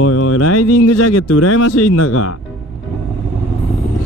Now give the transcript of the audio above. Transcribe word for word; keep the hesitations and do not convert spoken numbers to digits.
おいおい、ライディングジャケット羨ましいんだが。